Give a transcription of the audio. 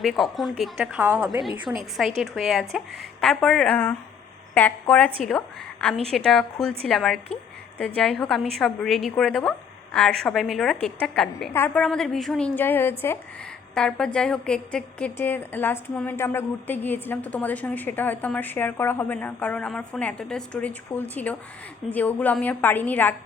কখন কেকটা খাওয়া হবে, ভীষণ এক্সাইটেড হয়ে আছে। তারপর প্যাক করা ছিল, আমি সেটা খুলছিলাম আর কি। তো যাই হোক, আমি সব রেডি করে দেবো আর সবাই মিলে ওরা কেকটা কাটবে। তারপর আমাদের ভীষণ এনজয় হয়েছে। তারপর যাই হোক, কেকটা কেটে লাস্ট মোমেন্টে আমরা ঘুরতে গিয়েছিলাম। তো তোমাদের সঙ্গে সেটা হয়তো আমার শেয়ার করা হবে না, কারণ আমার ফোনে এতটা স্টোরেজ ফুল ছিল যে ওগুলো আমি আর পারিনি।